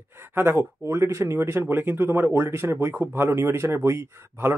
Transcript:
হ্যাঁ দেখো, old addition new addition বলে কিন্তু তোমার ওল্ড এডিশনের বই খুব ভালো, নিউ এডিশনের বই ভালো।